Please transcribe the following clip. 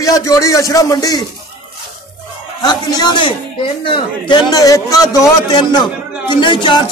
روپیہ جوڑی اشرف منڈی۔ ایہہ کنیاں نیں؟ تن۔ تن، اک، دو، تن۔ تنے ای چار۔